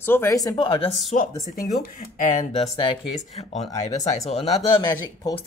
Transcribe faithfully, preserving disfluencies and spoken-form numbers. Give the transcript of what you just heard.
So very simple, I'll just swap the sitting room and the staircase on either side. So another magic poster.